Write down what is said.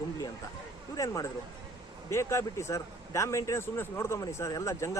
ತುಂಬಲಿ ಅಂತ. ಇವ್ರೇನು ಮಾಡಿದ್ರು? ಬೇಕಾಬಿಟ್ಟಿ sir, dam maintenance ಸುಮ್ಮನೆ ನೋಡ್ಕೊಂಬನ್ನಿ ಸರ್, ಎಲ್ಲ ಜಂಗ.